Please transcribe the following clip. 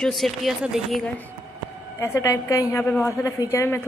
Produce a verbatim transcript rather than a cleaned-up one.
जो सेट किया था देखिए गाइस, ऐसे टाइप का है। यहाँ पे बहुत सारा फीचर है। मैं।